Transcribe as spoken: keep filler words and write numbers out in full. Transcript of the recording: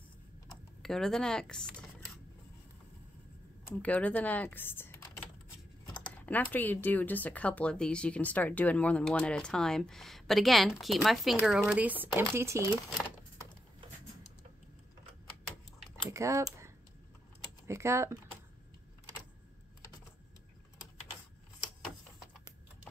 Go to the next, go to the next. And after you do just a couple of these, you can start doing more than one at a time. But again, keep my finger over these empty teeth. Pick up, pick up.